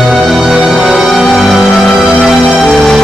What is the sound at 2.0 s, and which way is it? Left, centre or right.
Music, right.